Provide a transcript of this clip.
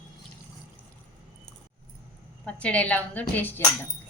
పచ్చడి ఎలా ఉందో టేస్ట్ చేద్దాం.